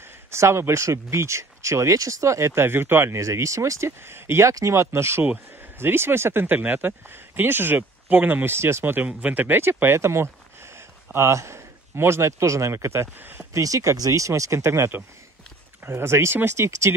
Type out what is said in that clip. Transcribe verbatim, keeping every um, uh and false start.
Самый большой бич человечества — это виртуальные зависимости. И я к ним отношу зависимость от интернета. Конечно же, порно мы все смотрим в интернете, поэтому а, можно это тоже, наверное, как-то принести как зависимость к интернету. Зависимости к телевизору.